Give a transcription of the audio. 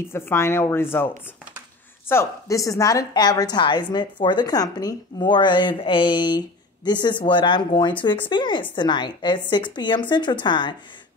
The final results. So this is not an advertisement for the company, more of a, this is what I'm going to experience tonight at 6 p.m. Central Time.